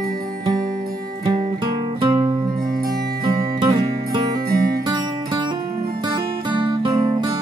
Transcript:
(no speech)